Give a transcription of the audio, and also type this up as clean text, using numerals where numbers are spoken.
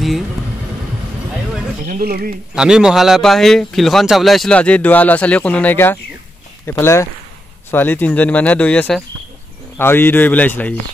আমি মহালয়াৰ পৰা আহি ফিল্ডখন চাবলৈ আহিছিলোঁ। আজি দৌৰা ল'ৰা ছোৱালী কোনো নাইকিয়া। এইফালে ছোৱালী তিনিজনীমানহে দৌৰি আছে আৰু ই দৌৰিবলৈ আহিছিলে ই।